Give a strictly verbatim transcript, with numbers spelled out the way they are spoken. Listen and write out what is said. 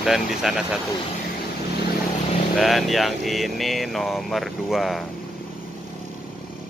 Dan di sana satu. Dan yang ini nomor dua.